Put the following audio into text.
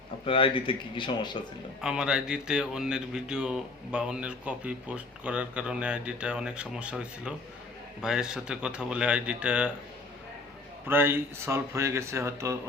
আপনার আইডিতে কি কি সমস্যা ছিল? আমার আইডিতে অন্যের ভিডিও বা অন্যের কপি পোস্ট করার কারণে আইডিটা অনেক সমস্যা হয়েছিল। ভাইয়ের সাথে কথা বলে আইডিটা প্রায় সলভ হয়ে গেছে, হয়তো।